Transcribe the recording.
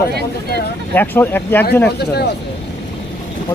100, একজন 100 টাকা।